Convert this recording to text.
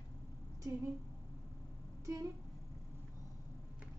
Teeny, teeny.